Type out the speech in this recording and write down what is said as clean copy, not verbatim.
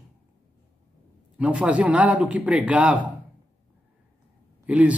Não faziam nada do que pregavam. Eles